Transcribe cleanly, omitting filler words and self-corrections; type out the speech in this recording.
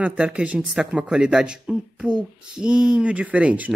Notar que a gente está com uma qualidade um pouquinho diferente.